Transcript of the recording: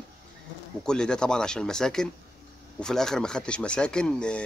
وكل ده طبعا عشان المساكن، وفي الآخر ما خدتش مساكن.